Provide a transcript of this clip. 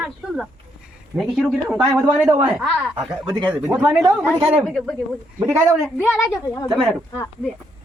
Maggi શરૂ કરી, હું કાંઈ વધવા નહીં દઉં વાહે. હા, બધી ખાઈ દે, બધી. વધવા નહીં દઉં, બધી ખાઈ દઉં. બધી ખાઈ દઉં ને. બે લાગ્યો ખાલી. તમે હાટું. હા, બે.